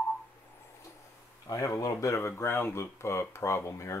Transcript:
I have a little bit of a ground loop problem here.